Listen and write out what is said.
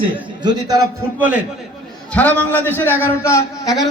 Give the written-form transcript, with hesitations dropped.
যদি তারা ফুটবলের সারা বাংলাদেশের 11।